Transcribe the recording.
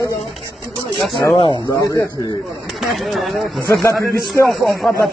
Ah ouais. Vous faites de la publicité, on fera de la.